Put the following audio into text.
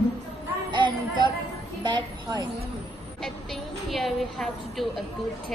And got bad point. I think here we have to do a good.